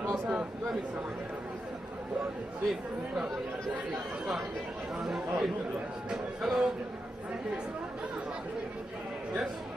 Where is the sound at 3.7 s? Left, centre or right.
Right.